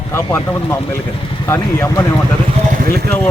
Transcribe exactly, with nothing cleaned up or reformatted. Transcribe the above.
కాకపోతే అంతకుముందు మా మెలిక. కానీ ఈ అమ్మని ఏమంటారు? మెలిక.